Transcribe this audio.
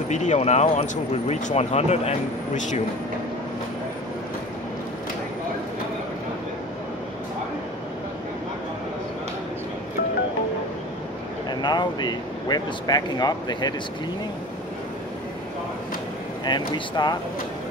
Video now until we reach 100 and resume. And now the web is backing up, the head is cleaning, and we start.